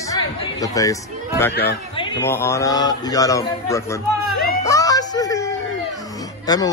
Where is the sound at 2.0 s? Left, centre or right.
Centre.